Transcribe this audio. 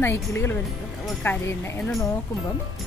ഈ കിളികൾ കരയുന്നത് എന്ന് നോക്കുമ്പം.